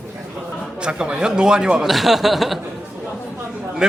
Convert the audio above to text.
잠깐만요. 노안이 와가지고.